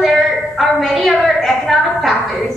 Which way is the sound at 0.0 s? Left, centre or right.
Centre.